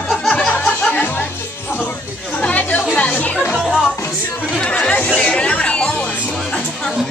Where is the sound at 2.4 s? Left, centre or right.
Left.